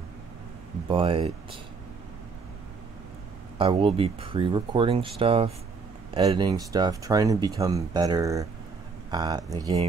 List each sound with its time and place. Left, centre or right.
0.8 s speech: centre
3.5 s speech: centre